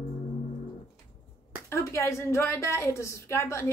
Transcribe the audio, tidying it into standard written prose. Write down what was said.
I hope you guys enjoyed that. Hit the subscribe button.